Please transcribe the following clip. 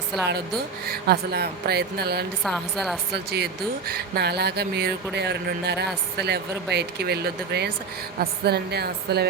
అస్సలు ఆడొద్దు. అసలు ప్రయత్నాలు అలాంటి సాహసాలు అస్సలు చేయొద్దు. నాలాగా మీరు కూడా ఎవరైనా ఉన్నారా? అస్సలు ఎవరు బయటికి వెళ్ళొద్దు ఫ్రెండ్స్. అస్సలు అంటే అస్సలు.